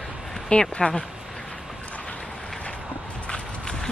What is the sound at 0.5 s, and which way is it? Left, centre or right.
Speech, left.